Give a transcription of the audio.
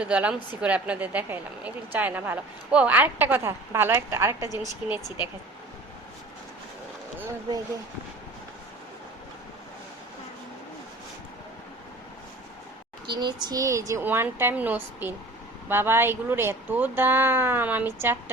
দলামুচি করে আপনাদের দেখাইলাম, এগুলো চায় না ভালো। ও আরেকটা কথা, ভালো আরেকটা জিনিস কিনেছি, দেখা ব্যাগে কিনেছি, এই যে one time nose pin. বাবা এগুলোর এত দাম, আমি চারটা।